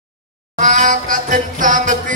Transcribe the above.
มหากฐินสามัคคี